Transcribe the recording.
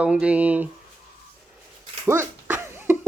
옹쟁이. 으!